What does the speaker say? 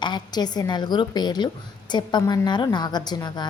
Act చేసే నలుగురు పేర్లు చెప్పమన్నారు నాగార్జున గారు.